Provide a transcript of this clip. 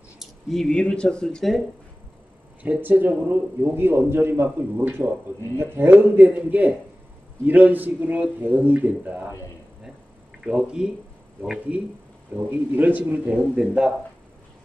이 위로 쳤을 때 대체적으로 여기 언저리 맞고 요렇게 왔거든요. 그러니까 대응되는 게 이런 식으로 대응이 된다. 네? 여기, 여기, 여기 이런 식으로 대응된다.